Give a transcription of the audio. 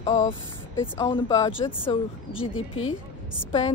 Of its own budget, so GDP, spent.